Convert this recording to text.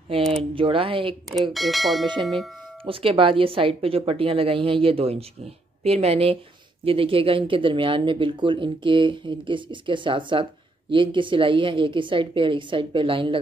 जोड़ा है एक फॉर्मेशन में। उसके बाद ये साइड पे जो पट्टियाँ लगाई हैं ये 2 इंच की हैं। फिर मैंने ये देखिएगा इनके दरमियान में बिल्कुल इनके इसके साथ साथ ये इनकी सिलाई है, एक इस साइड पे और एक साइड पे लाइन।